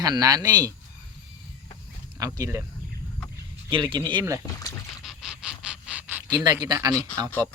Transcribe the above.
ຫັ້ນນະນີ້. ເອົາກິນເລີຍ กินเลย กินให้อิ่มเลย กินได้ กินได้ อันนี้ เอา พอ